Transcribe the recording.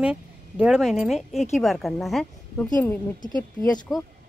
1.5 महीने में एक ही बार करना है, क्योंकि मिट्टी के पीएच को।